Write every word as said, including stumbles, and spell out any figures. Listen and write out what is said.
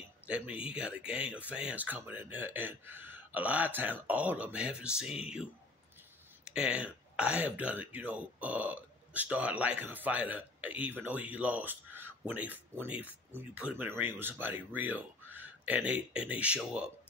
That means he got a gang of fans coming in there, and a lot of times all of them haven't seen you. And I have done it, you know, uh, start liking a fighter even though he lost when they when they when you put him in the ring with somebody real, and they and they show up.